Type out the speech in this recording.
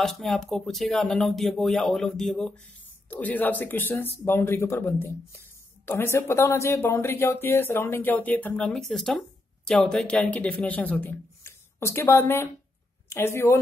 Last में आपको पूछेगा none of the above या all of the above, तो उस हिसाब से क्वेश्चंस बाउंड्री के ऊपर बनते हैं। तो हमें सिर्फ पता होना चाहिए बाउंड्री क्या होती है, सराउंडिंग क्या होती है, थर्मोडायनेमिक सिस्टम क्या होता है, क्या इनकी डेफिनेशंस होती हैं। उसके बाद में as we all